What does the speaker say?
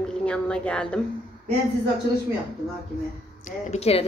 Yanına geldim. Ben siz açılış mı yaptın hakime? He? Bir kere de.